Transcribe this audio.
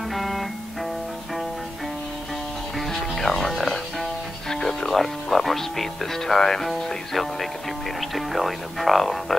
You see Colin scrubbed a lot more speed this time, so he was able to make it through Painter's Tape Gully no problem. But